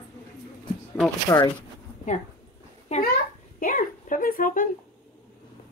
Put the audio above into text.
Oh, sorry. Here. Here. Here. Pepe's helping.